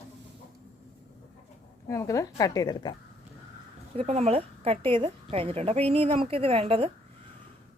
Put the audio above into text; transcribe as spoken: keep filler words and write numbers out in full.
നമുക്കിത് കട്ട് ചെയ്തെടുക്കാം. ഇതിപ്പോൾ നമ്മൾ കട്ട് ചെയ്ത് കഴിഞ്ഞിട്ടുണ്ട്. അപ്പോൾ ഇനി നമുക്കിത് വേണ്ടത്.